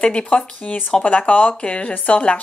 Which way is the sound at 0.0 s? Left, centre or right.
Left.